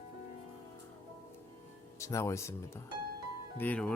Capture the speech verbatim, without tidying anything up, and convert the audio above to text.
지나고 있습니다. 내일.